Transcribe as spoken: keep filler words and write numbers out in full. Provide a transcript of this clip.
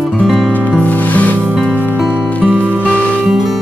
(no speech)